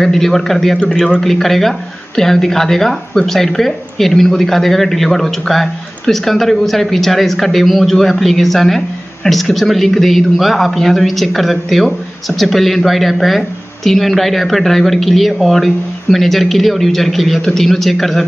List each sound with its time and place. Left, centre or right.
0.0 s speech: centre